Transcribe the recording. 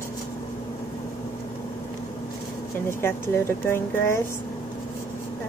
And it's got the little green grass.